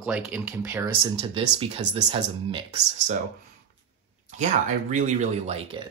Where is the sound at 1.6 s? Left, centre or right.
Centre.